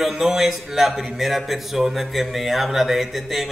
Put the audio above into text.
No es la primera persona que me habla de este tema.